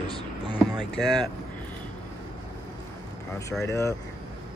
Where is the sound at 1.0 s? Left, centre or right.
Centre.